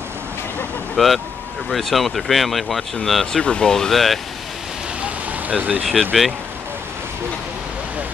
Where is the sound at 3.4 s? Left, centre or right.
Centre.